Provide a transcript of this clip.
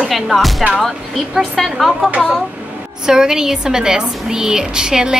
I think I knocked out 8% alcohol. So we're gonna use some of this, the Chile.